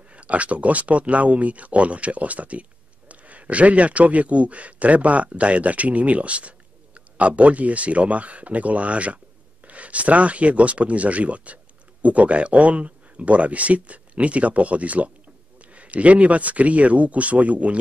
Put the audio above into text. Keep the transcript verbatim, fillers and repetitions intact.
a što Gospod naumi, ono će ostati. Želja čovjeku treba da je da čini milost, a bolji je siromah nego laža. Strah je Gospodnji za život, u koga je on, boravi sit, niti ga pohodi zlo. Ljenivac krije ruku svoju u.